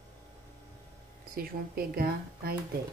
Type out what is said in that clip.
Vocês vão pegar a ideia.